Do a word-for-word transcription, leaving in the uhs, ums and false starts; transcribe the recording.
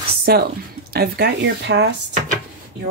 So I've got your past,